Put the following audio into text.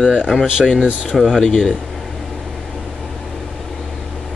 That I'm going to show you in this tutorial how to get it.